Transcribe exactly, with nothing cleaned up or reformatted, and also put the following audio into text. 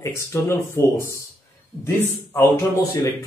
External force, this outermost electron.